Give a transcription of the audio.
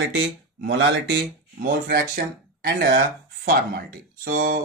Molality, mole fraction and formality. So